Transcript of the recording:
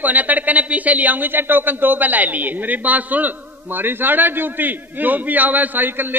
कोने तड़के ने पीछे ले आऊंगी, चाहे टोकन दो बला लिए। मेरी बात सुन, मारी साड़ा ड्यूटी, जो भी आवे साइकिल।